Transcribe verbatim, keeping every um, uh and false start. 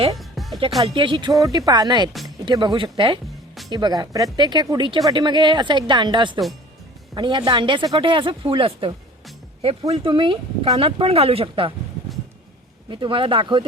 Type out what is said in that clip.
याच्या खालती अशी छोटी पानं आहेत, इथे बघू शकताय. ही बघा, प्रत्येक ह्या कुडीच्या पाठीमागे असा एक दांडा असतो आणि या दांड्यासकट हे असं फूल असतं. हे फूल तुम्ही कानात पण घालू शकता. मी तुम्हाला दाखवते.